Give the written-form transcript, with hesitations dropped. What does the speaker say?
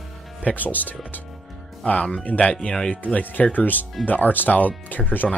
pixels to it. In that, you know, like the characters, the art style characters don't